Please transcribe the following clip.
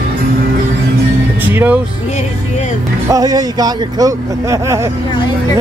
The Cheetos? Yeah, she is. Oh yeah, you got your coat.